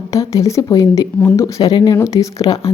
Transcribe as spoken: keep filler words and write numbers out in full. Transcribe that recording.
అంతా తెలిసిపోయింది. ముందు శరణ్యను తీసుకురా.